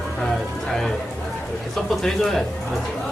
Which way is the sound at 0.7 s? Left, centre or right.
Centre.